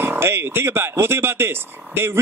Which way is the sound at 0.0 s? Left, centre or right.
Right.